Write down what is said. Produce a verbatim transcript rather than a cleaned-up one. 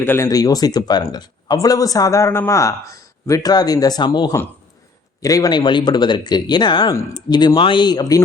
என்று யோசித்து பாருங்கள். அவ்வளவு சாதாரணமா விற்றாது இந்த சமூகம் இறைவனை வழிபடுவதற்கு. ஏன்னா இது மாயை அப்படின்னு.